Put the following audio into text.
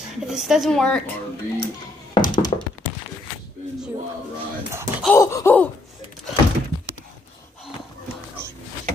If this doesn't work. RV. It's been a wild ride. Oh, oh.